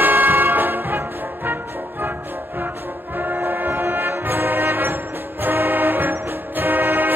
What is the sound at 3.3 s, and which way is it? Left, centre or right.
Music, right.